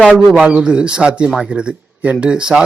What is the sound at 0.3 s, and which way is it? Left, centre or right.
Speech, centre.